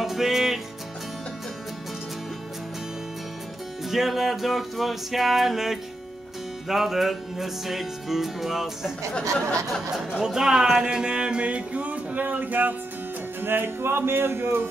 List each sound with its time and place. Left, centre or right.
0.0 s music: centre
3.9 s music: centre
9.8 s speech: centre; by 12.7 s right
13.4 s music: right